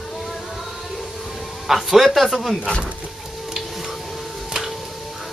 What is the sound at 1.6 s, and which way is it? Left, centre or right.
Speech, centre.